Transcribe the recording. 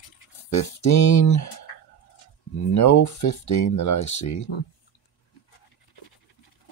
15. No 15 that I see.